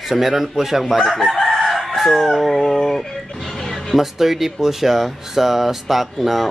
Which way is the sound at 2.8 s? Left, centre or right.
Centre.